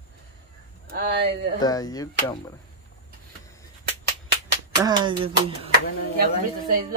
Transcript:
Ay, Dios. Tayuca, hombre. Ay, Dios mío. Bueno, ya cumpliste 6.